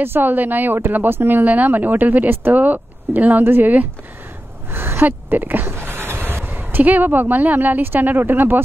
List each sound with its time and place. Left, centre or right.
0.0 s speech: right
1.4 s speech: right
4.6 s speech: right